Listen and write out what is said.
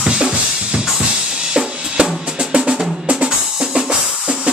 (no speech)